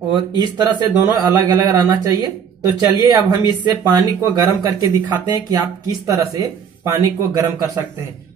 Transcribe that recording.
और इस तरह से दोनों अलग अलग रहना चाहिए। तो चलिए अब हम इससे पानी को गर्म करके दिखाते हैं कि आप किस तरह से पानी को गर्म कर सकते हैं।